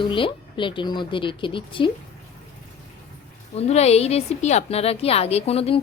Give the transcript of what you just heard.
তুলে প্লেটের মধ্যে রেখে দিচ্ছি। বন্ধুরা, এই রেসিপি আপনারা কি আগে কোনো দিন